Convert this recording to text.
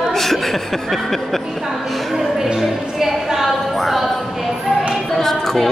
Wow. That's cool.